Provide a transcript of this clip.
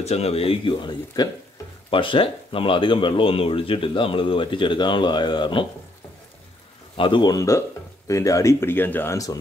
വെച്ചങ്ങ് വേവിക്കുകയാണ് chicken. പക്ഷേ നമ്മളധികം വെള്ളമൊന്നും ഒഴിച്ചിട്ടില്ല, നമ്മളിത് വറ്റിച്ചെടുക്കാനുള്ളതായ കാരണം അതുകൊണ്ട് ഇതിന്റെ അടി പിടിക്കാൻ ചാൻസ് ഉണ്ട്.